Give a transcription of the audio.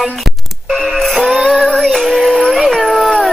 Tell you.